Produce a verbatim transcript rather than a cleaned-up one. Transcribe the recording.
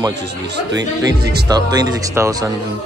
Much is this? twenty-six thousand.